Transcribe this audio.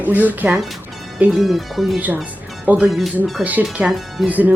Uyurken eline koyacağız. O da yüzünü kaşırken yüzünü.